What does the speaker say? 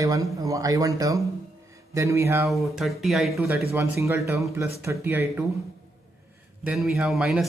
I1 term. Then we have 30 I2, that is one single term, plus 30 I2. Then we have minus